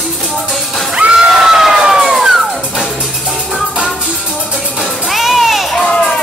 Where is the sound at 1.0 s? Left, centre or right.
Right.